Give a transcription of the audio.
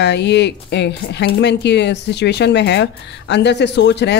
ये हैंगमैन की सिचुएशन में है, अंदर से सोच रहे हैं।